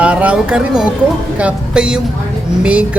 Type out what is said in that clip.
താറാവ് കറി നോക്കൂ, കപ്പയും മീൻ.